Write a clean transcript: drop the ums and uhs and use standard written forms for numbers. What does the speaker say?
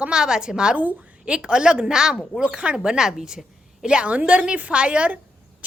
કમાવા છે, મારું એક અલગ નામ, ઓળખાણ બનાવવી છે. એટલે આ અંદરની ફાયર.